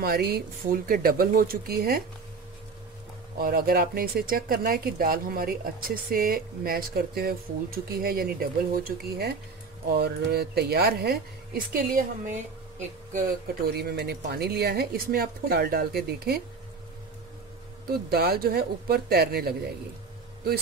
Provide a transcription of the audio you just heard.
हमारी फूल के डबल हो चुकी है। और अगर आपने इसे चेक करना है कि दाल हमारी अच्छे से मैश करते हुए फूल चुकी है, यानी डबल हो चुकी है और तैयार है, इसके लिए हमें एक कटोरी में मैंने पानी लिया है। इसमें आप थोड़ा दाल डाल के देखें तो दाल जो है ऊपर तैरने लग जाएगी। तो